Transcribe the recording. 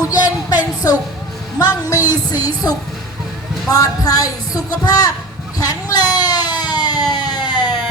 เย็นเป็นสุข มั่งมีสีสุข ปลอดภัยสุขภาพแข็งแรง